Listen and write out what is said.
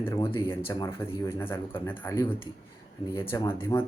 मोदी यांच्यामार्फत ही योजना चालू करण्यात आली होती आणि याच्या माध्यमातून.